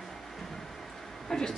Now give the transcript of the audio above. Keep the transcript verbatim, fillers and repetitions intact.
I just